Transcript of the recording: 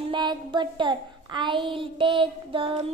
Make butter. I'll take the.